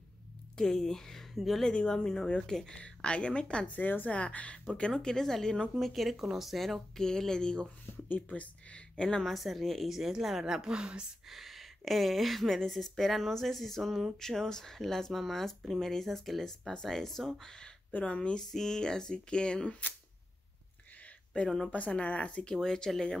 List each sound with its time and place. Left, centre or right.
0.6 s speech: centre
1.3 s speech: centre
1.7 s speech: centre
2.8 s speech: left
3.7 s a woman's voice: left; by 5.7 s centre
5.8 s speech: centre
8.1 s speech: left
9.2 s a woman's voice: centre
11.2 s speech: centre
17.9 s speech: left
18.5 s speech: centre
21.6 s speech: left